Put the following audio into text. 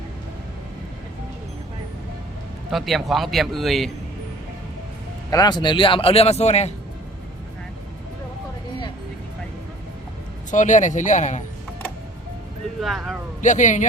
ต้องเตรียมของเตรียมเอย กำลังนำเสนอเรือเอาเรือมาโซ่เนี่ย โซ่เรือเนี่ยใช้เรือน่ะนะ เรือ เรือคืออย่างเงี้ย